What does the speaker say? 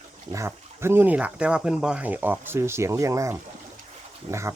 นะครับ เพิ่นอยู่นี่ละแต่ว่าเพิ่นบ่ให้ออกชื่อเสียงเรียงนาม นะครับ